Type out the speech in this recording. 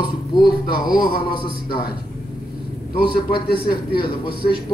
Nosso povo, dá honra à nossa cidade. Então você pode ter certeza, vocês